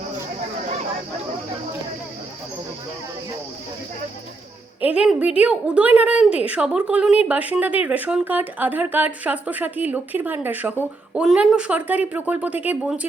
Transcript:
এদিন বিডিও উদয় নারায়ণ দে শবর কলোনির বাসিন্দাদের রেশন কার্ড, আধার কার্ড, স্বাস্থ্যসাথী, লক্ষ্মীর ভাণ্ডার সহ অন্যান্য সরকারি প্রকল্প থেকে বঞ্চিত।